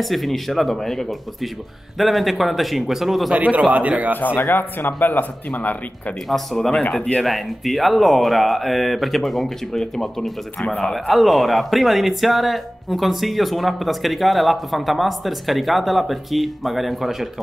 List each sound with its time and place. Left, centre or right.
0.0 s speech: centre
3.3 s a man's voice: right
4.4 s speech: left
6.2 s speech: centre
7.0 s speech: left
7.2 s speech: centre